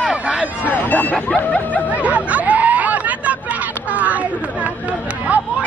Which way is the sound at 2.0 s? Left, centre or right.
Right.